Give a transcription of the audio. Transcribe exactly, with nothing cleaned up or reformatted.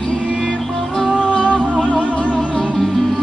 Mau.